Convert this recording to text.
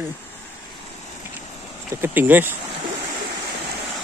Keting guys.